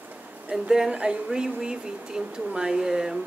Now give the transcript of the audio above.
And then I reweave it into my